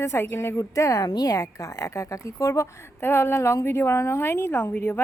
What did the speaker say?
Cycle নিয়ে ঘুরতে, আর আমি একা একা একা কী করবো, তাই ভাবলাম লং ভিডিও বানানো হয়নি, লং ভিডিও।